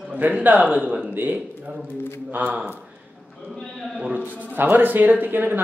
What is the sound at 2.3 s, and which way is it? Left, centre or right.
Speech, right.